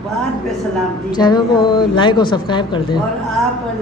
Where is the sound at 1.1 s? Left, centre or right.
Centre.